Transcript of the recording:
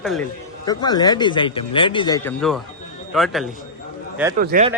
Totally ટૂંકમાં ladies item, ladies item જુઓ, totally A to Z.